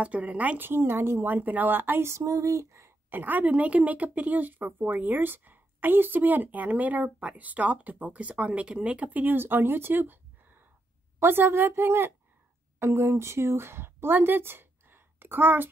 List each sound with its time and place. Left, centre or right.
0.0 s a woman's voice: centre; by 2.9 s right
3.1 s a woman's voice: right
11.1 s a woman's voice: right